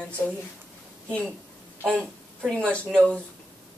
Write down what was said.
So he pretty much knows.